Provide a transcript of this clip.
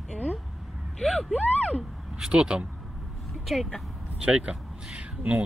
Что там? Чайка. Чайка? Ну,